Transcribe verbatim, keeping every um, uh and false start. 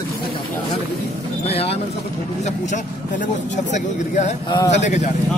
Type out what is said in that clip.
मैं यहाँ मैंने उसका फोटो से पूछा, पहले वो छत से गिर गया है, उसे लेके जा रहे हैं।